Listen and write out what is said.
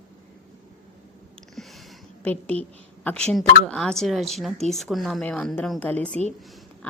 పెట్టి అక్షింతలు ఆశీర్వచనం తీసుకున్నాం మేము అందరం కలిసి.